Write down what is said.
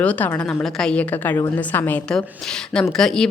തവണ നമ്മൾ കൈയൊക്കെ കഴുകുന്ന സമയത്ത് നമുക്ക് ഈ